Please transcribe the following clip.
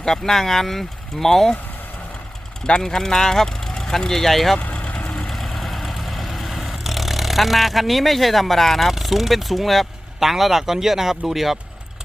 กับหน้างานเหมา ดันคันนาครับ คันใหญ่ ๆ ครับ คันนาคันนี้ไม่ใช่ธรรมดานะครับ สูงเป็นสูงเลยครับ ต่างระดับกันเยอะนะครับ ดูดิครับ